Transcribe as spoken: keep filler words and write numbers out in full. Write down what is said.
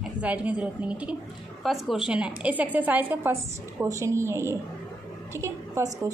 Exercise की ज़रूरत नहीं है, ठीक है। फर्स्ट क्वेश्चन है इस एक्सरसाइज का, फर्स्ट क्वेश्चन ही है ये, ठीक है, फर्स्ट क्वेश्चन।